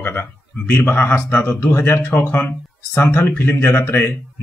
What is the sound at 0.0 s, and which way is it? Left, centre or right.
Speech, left.